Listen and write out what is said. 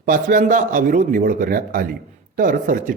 पाचव्यांदा अविरोध निवड करण्यात आली. तर सरचिटणीस.